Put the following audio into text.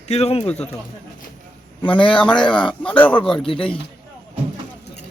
কিরকম করতো তখন? মানে আমার মার্ডার করবো আর কি, এটাই।